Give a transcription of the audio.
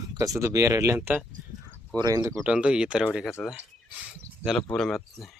ಕಸದ ಬೇರೆ ಇರಲಿ ಅಂತ ಪೂರ ಹಿಂದಕ್ಕೆ ಬಿಟ್ಟಂದು ಈ ಥರ ಹೊಡಿಕತ್ತದ. ಇದೆಲ್ಲ ಪೂರ.